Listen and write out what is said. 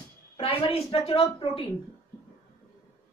Primary structure of protein.